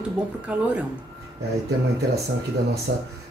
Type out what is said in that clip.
Muito bom pro calorão. Aí tem uma interação aqui da nossa